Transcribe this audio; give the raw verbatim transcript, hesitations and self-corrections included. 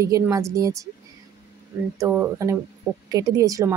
Brigade মাছ নিয়েছি। তো এখানে ও কেটে দিয়েছিলো।